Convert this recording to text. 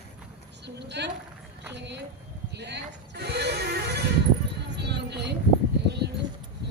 ಉಸಿರು ಬಿಡ್ತಾ ಕೆಳಗೆ, ರಿಲ್ಯಾಕ್ಸ್. ಅಂತೇಳಿ. ಎಲ್ಲರೂ.